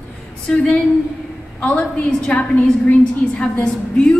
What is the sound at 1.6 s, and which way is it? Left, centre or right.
A woman's voice, centre.